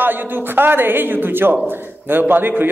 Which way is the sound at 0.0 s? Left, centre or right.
Right.